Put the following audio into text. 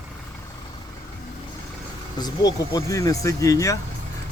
Збоку подвійне сидіння.